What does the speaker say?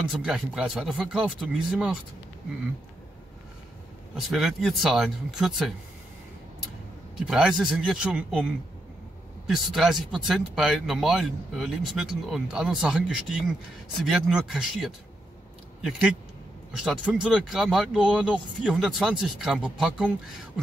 Zum gleichen Preis weiterverkauft und miese macht. Das werdet ihr zahlen in Kürze. Die Preise sind jetzt schon um bis zu 30% bei normalen Lebensmitteln und anderen Sachen gestiegen. Sie werden nur kaschiert. Ihr kriegt statt 500 Gramm halt nur noch 420 Gramm pro Packung. Und